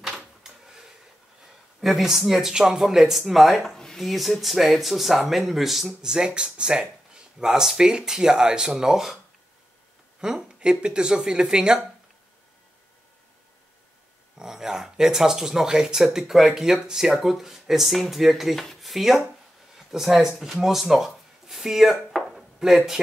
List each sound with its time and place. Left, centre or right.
1.8 s speech: centre
10.2 s speech: centre
14.4 s speech: centre
18.8 s a sound: centre
19.9 s speech: centre
22.1 s a sound: centre